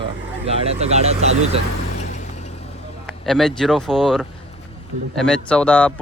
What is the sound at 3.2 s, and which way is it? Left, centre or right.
Speech, centre.